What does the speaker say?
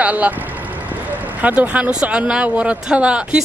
Allah. Hadda waxaan u soconnaa waratada.